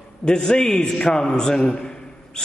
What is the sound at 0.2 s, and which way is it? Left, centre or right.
A man's voice, centre.